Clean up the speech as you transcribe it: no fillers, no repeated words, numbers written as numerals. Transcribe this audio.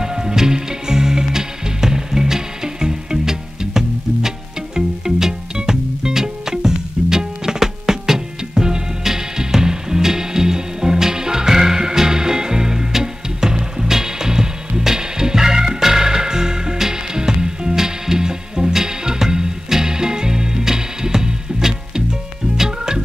(no speech)